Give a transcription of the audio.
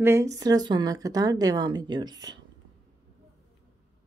Ve sıra sonuna kadar devam ediyoruz.